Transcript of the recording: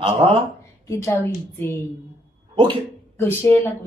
Aga. Ke tla o itseng. Okay. Košela.